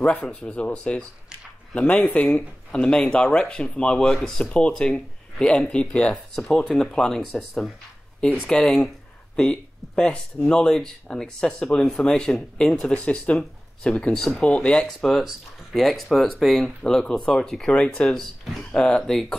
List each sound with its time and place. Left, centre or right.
0.2 s speech: centre
6.6 s speech: centre
7.3 s speech: centre
17.6 s speech: centre
18.1 s speech: centre